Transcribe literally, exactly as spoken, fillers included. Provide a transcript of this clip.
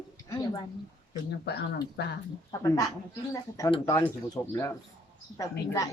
เดี๋ยววัน เป็นยังไปเอาน้ำตาล ถ้าไปตั้งให้กินแล้ว ถ้าน้ำตาลนี่สิผสมแล้ว แต่กินได้